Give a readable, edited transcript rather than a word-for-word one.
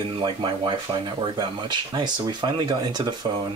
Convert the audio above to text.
In like my Wi-Fi network that much. Nice, so we finally got into the phone.